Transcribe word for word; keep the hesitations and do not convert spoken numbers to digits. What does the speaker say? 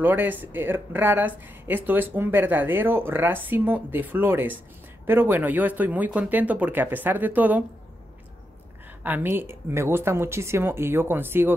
Flores eh, raras. Esto es un verdadero racimo de flores. Pero bueno, yo estoy muy contento porque a pesar de todo, a mí me gusta muchísimo y yo consigo.